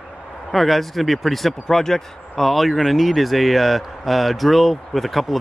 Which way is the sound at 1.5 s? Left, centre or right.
Centre.